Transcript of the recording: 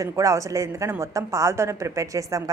కూడా అవసరం లేదు, ఎందుకంటే మొత్తం పాలతోనే ప్రిపేర్ చేస్తాం.